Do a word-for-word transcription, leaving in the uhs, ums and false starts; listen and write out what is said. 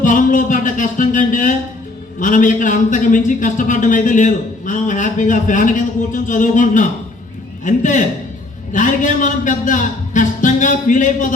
పొలంలో పడ్డ కష్టం కంటే మనం ఇక్కడ అంతకు మించి కష్టపడడం అయితే లేదు. మనం హ్యాపీగా ఫ్యాన్ కింద కూర్చొని చదువుకుంటున్నాం అంతే. దానికే మనం పెద్ద కష్టంగా ఫీల్ అయిపోతాం.